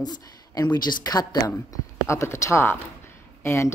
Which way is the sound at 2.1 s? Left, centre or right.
Left.